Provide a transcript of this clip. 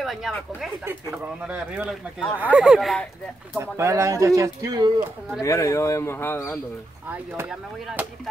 Bañaba con esta. Pero cuando no la de arriba me quedé. Ajá, como no la. Mira, yo he mojado dándome. Ay, yo ya me voy a ir a quitar.